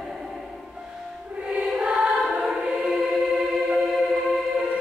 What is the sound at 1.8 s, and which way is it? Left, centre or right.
Choir, centre.